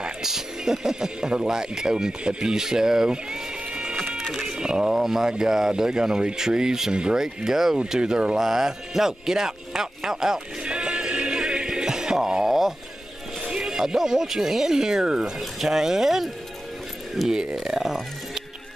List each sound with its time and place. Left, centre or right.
0.2 s speech: centre
3.1 s a sound: right
4.2 s a sound: centre
4.5 s speech: right
4.9 s speech: centre
8.0 s speech: right
8.4 s speech: centre
10.6 s music: right
12.4 s a sound: centre
13.6 s speech: centre
17.2 s speech: centre
17.6 s speech: centre